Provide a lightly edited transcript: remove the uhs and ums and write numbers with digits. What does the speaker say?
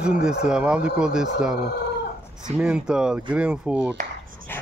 Deysizlarmi, Abdukol deysizlarmi? Simental, Greenford.